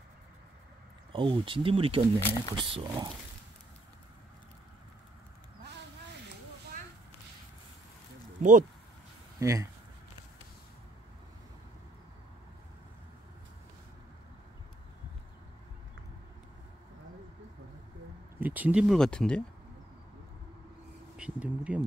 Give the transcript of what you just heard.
어우, 진딧물이 꼈네 벌써. 못. 예. 이 진딧물 같은데? 진딧물이야.